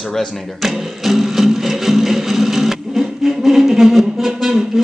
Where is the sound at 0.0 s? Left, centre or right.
Centre.